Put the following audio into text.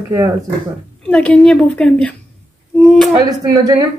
Takie zwykłe. Takie niebo w gębie. Ale z tym nadzieniem?